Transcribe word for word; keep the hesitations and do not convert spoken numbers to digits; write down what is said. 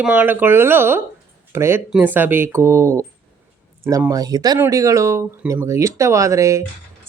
ಮಾಡಿಕೊಳ್ಳಲು ಪ್ರಯತ್ನಿಸಬೇಕು. ನಮ್ಮ ಹಿತನುಡಿಗಳು ನಿಮಗೆ ಇಷ್ಟವಾದರೆ.